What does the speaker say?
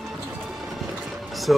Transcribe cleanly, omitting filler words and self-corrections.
So.